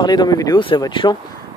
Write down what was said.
Parler dans mes vidéos, ça va être chiant.